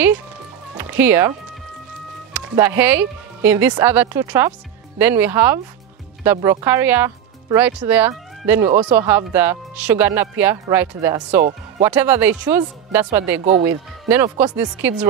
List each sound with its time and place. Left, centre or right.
0.7 s speech: centre
2.3 s speech: centre